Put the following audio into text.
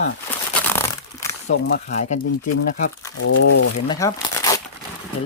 ส่งมาขายกันจริง ๆ นะครับ โอ้ เห็นไหมครับ เห็น